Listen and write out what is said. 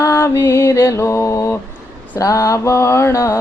આવી રે લોલ. શ્રાવણ.